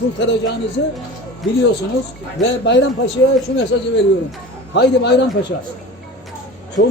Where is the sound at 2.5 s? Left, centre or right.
Left.